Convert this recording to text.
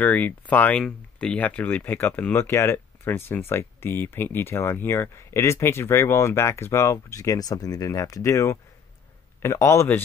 Very fine that you have to really pick up and look at it. For instance, like the paint detail on here. It is painted very well in back as well, which again is something they didn't have to do. And all of it is